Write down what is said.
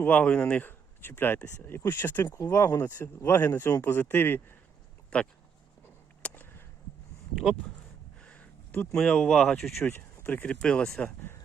Увагою на них чіпляйтеся. Якусь частинку уваги на цьому позитиві. Так. Оп. Тут моя увага чуть-чуть прикріпилася.